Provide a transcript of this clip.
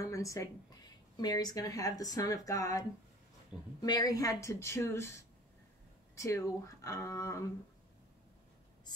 And said, Mary's going to have the Son of God. Mm-hmm. Mary had to choose to